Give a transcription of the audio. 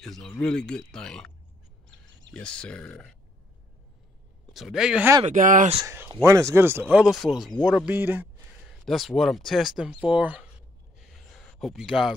Is a really good thing. Yes, sir. So there you have it, guys. One as good as the other for water beading. That's what I'm testing for. Hope you guys